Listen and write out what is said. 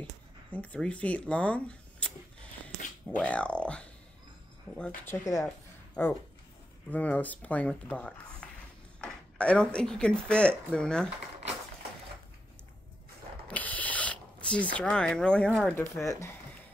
I think 3 feet long. Wow. We'll have to check it out. Oh, Luna's playing with the box. I don't think you can fit, Luna. She's trying really hard to fit.